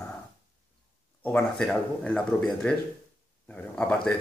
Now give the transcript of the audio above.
O van a hacer algo en la propia E3, aparte de